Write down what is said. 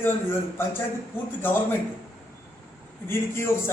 పంచాయతీ పూర్తి గవర్నమెంట్. దీనికి ఒక.